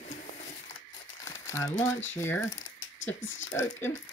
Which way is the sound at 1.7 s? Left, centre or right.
Left.